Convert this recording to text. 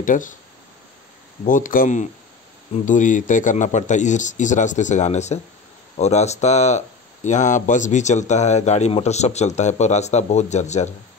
बहुत कम दूरी तय करना पड़ता है इस रास्ते से जाने से। और रास्ता यहाँ बस भी चलता है, गाड़ी मोटर सब चलता है, पर रास्ता बहुत जर्जर है।